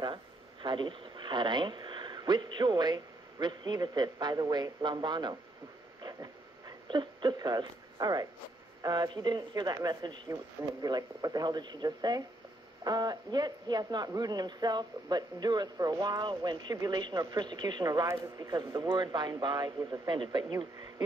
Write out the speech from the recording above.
Charis, charein, with joy receiveth it. By the way, lambano. Just cause. All right. If you didn't hear that message, you would be like, what the hell did she just say? Yet he hath not ruined himself, but endureth for a while. When tribulation or persecution arises because of the word, by and by he is offended. But you